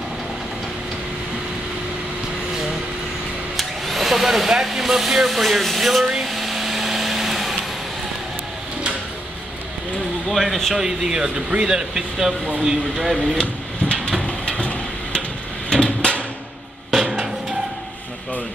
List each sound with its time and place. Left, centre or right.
3.5 s speech: centre
6.2 s vehicle: centre
10.3 s speech: centre
10.8 s speech: centre
14.2 s a sound: left
16.9 s music: centre